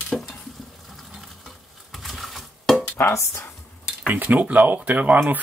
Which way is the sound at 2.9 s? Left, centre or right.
Left.